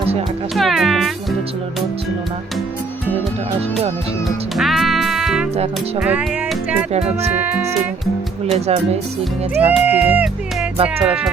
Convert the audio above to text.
আকাশটা অনেক সুন্দর ছিল, রোদ ছিল না, ওয়েদারটা আসলে অনেক সুন্দর ছিল। তো এখন সবাই প্রিপেয়ার হচ্ছে, সুইমিং পুলে যাবে, সুইমিংয়ে ঝাঁপ দিবে বাচ্চারা সব।